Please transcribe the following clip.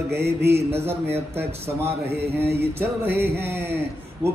गए भी नज़र में अब तक समा रहे हैं, ये चल रहे हैं। वो।